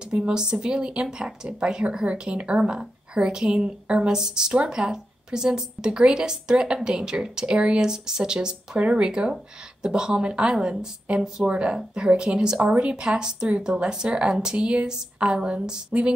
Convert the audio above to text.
To be most severely impacted by Hurricane Irma. Hurricane Irma's storm path presents the greatest threat of danger to areas such as Puerto Rico, the Bahamian Islands, and Florida. The hurricane has already passed through the Lesser Antilles Islands, leaving